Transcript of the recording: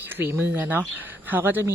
ฝีมือเนาะเขาก็จะมี